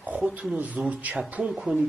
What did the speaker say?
خودتون رو زور چپون کنید.